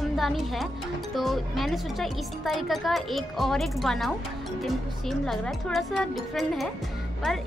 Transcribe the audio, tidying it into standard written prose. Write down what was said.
दानी है, तो मैंने सोचा इस तरीका का एक और एक बनाऊँ। Same to same लग रहा है, थोड़ा सा डिफरेंट है पर।